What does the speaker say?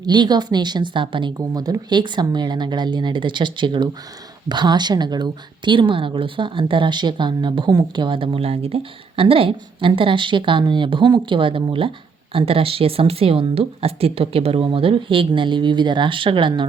League of nation ಸ್ಥಾಪನೆಗೂ ಮೊದಲು ಹೇಗ್ ಸಮ್ಮೇಳನಗಳಲ್ಲಿ ನಡೆದ ಚರ್ಚೆಗಳು, ಭಾಷಣಗಳು, ತೀರ್ಮಾನಗಳು ಸಹ ಅಂತಾರಾಷ್ಟ್ರೀಯ ಕಾನೂನಿನ ಬಹುಮುಖ್ಯವಾದ ಮೂಲ ಆಗಿದೆ. ಅಂದರೆ ಅಂತಾರಾಷ್ಟ್ರೀಯ ಕಾನೂನಿನ ಬಹುಮುಖ್ಯವಾದ ಮೂಲ ಅಂತಾರಾಷ್ಟ್ರೀಯ ಸಂಸ್ಥೆಯೊಂದು ಅಸ್ತಿತ್ವಕ್ಕೆ ಬರುವ ಮೊದಲು ಹೇಗ್ನಲ್ಲಿ ವಿವಿಧ ರಾಷ್ಟ್ರಗಳನ್ನು.